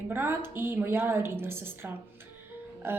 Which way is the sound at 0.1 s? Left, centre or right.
Right.